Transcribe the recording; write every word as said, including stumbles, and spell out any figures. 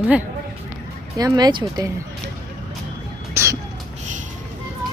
है, यहाँ मैच होते हैं।